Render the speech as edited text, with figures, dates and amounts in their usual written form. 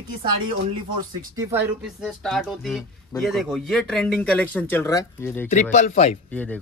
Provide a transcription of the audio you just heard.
की sari only for 65 rupees से start होती है। ये देखो, ये ट्रेंडिंग कलेक्शन चल रहा है, ये देखिए 555। ये देखो।